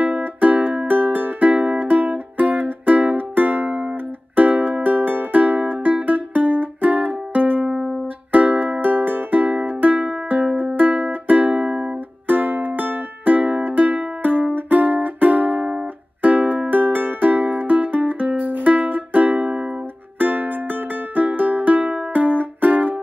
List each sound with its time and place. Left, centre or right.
0.2 s music: right